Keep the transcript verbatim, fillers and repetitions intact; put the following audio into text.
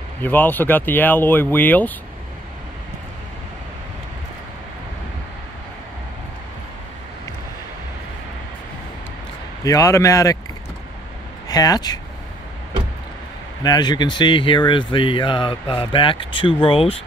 You've also got the alloy wheels. The automatic hatch. And as you can see, here is the uh, uh, back two rows.